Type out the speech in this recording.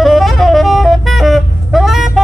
(no speech)